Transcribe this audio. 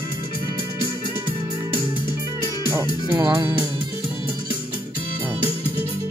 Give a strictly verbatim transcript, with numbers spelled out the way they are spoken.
Oh, sing along. Oh.